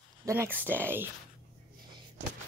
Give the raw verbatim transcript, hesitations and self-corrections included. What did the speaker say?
The next day.